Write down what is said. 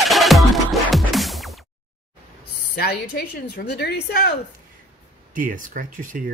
Salutations from the Dirty South. Do you scratch your